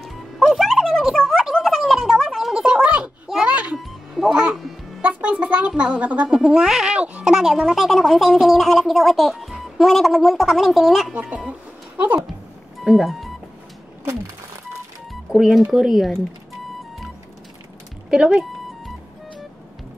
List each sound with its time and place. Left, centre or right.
0.0 s music: centre
3.7 s music: centre
5.0 s music: centre
5.7 s speech: centre
11.1 s speech: centre
12.8 s speech: centre
15.3 s speech: centre
18.1 s speech: centre